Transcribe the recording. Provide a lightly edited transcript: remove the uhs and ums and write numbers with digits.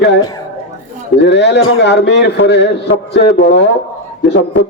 যে রেল এবং আর্মির পরে সবচেয়ে বড় যে সম্পত্তি।